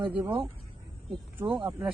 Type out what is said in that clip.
দিব একটু আপনার।